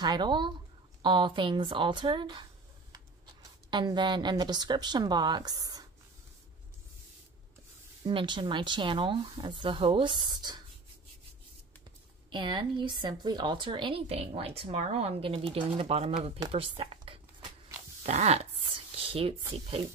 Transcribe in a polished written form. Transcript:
Title, All Things Altered. And then in the description box, mention my channel as the host. And you simply alter anything. Like tomorrow, I'm going to be doing the bottom of a paper sack. That's cutesy.